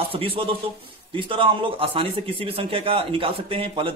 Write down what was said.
720 हुआ दोस्तों। तो इस तरह हम लोग आसानी से किसी भी संख्या का निकाल सकते हैं। पहले।